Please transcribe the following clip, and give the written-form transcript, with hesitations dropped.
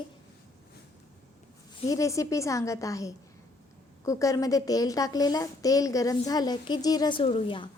ही recipe सांगत आहे. कुकरमध्ये तेल टाकलेलं, तेल गरम झालं की जिरं सोडूया.